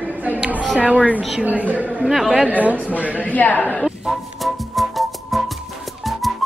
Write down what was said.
Sour and chewy. Not bad though. Yeah.